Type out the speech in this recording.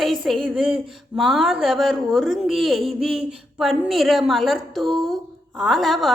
செய்து மாதவர் ஒருங்கி எய்தி பன்னிற மலர்த்தூ ஆலவாய்.